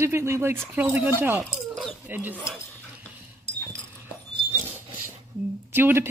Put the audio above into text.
Legitimately likes crawling on top and just doing a.